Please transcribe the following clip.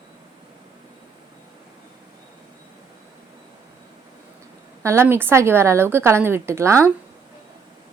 நல்லா மிக்ஸ் ஆகி வர அளவுக்கு கலந்து விட்டுக்கலாம்.